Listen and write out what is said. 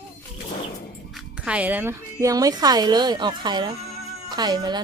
ไข่แล้วนะ ยังไม่ไข่เลย ออกไข่แล้ว ไข่มาแล้ว